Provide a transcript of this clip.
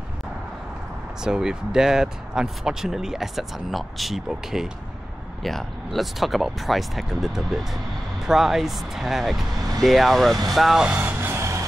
So with that, unfortunately, assets are not cheap, okay? Yeah, let's talk about price tag a little bit. Price tag, they are about